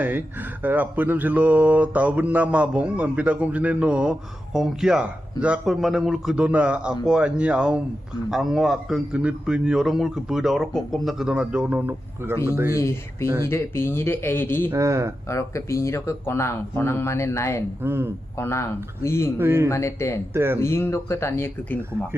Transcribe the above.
Appíngém silo taubínna mabong, émpidaggom sin no hongkia. Jakoi mane ngolu kídona, ako, anyi, aum, ango, akéng, kínít, pínyi, odo ngolu kípída, odokké okkomna kídona jo no kíkang. Pinyi dé 8 di. Odokké pinyi dokké konang, konang mane 9. Konang, íying, íying mane 10. 10. Íying dokké tanié kíkin kuma.